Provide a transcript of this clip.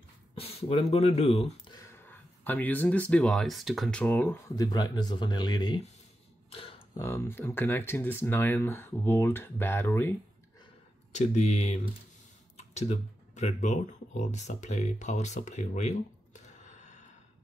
What I'm going to do, I'm using this device to control the brightness of an LED. I'm connecting this 9-volt battery to the breadboard or the power supply rail.